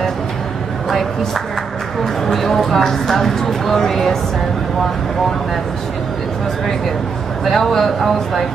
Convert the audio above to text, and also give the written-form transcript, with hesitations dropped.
Like Eastern Kung Fu yoga stuff, two warriors and one and it was very good. But I was like.